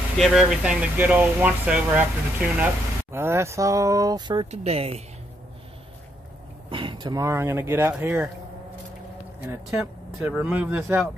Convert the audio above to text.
Give everything the good old once over after the tune-up. Well, that's all for today. Tomorrow I'm going to get out here and attempt to remove this out.